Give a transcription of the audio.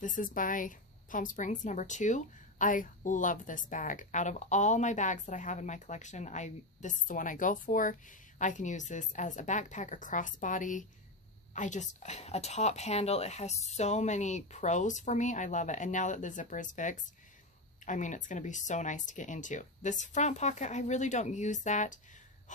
This is by Palm Springs, number 2. I love this bag. Out of all my bags that I have in my collection, this is the one I go for. I can use this as a backpack, a crossbody. A top handle. It has so many pros for me. I love it. And now that the zipper is fixed, I mean, it's going to be so nice to get into. This front pocket, I really don't use that.